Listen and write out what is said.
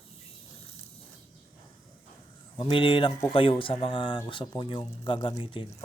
Mamili lang po kayo sa mga gusto po nyong gagamitin.